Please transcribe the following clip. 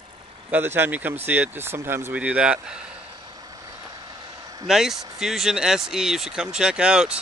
By the time you come see it, just sometimes we do that. Nice Fusion SE, you should come check out.